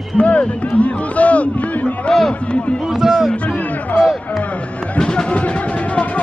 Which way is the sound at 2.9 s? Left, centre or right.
Centre.